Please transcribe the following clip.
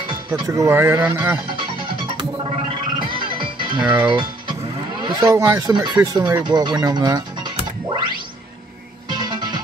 Got to go higher, haven't I? No. It's all like something Christmas what went on that.